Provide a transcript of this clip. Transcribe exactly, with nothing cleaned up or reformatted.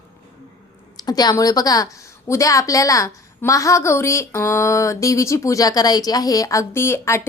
त्यामुळे बघा, उद्या आपल्याला महागौरी देवीची पूजा करायची आहे. अगदी आठ.